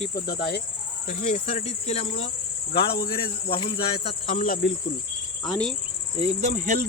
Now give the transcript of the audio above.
पद्धत आहे. तर हे SRT केल्यामुळं गाळ वगैरे वाहून जायचा थांबला बिलकुल आणि एकदम हेल्दी.